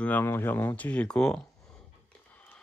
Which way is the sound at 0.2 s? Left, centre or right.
Left.